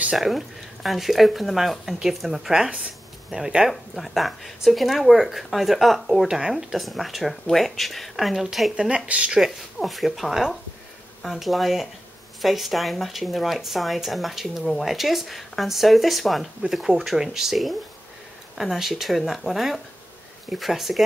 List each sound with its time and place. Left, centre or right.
0.2 s speech: centre
8.7 s speech: centre
9.4 s speech: centre